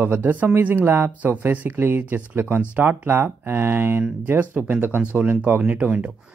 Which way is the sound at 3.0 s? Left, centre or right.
Right.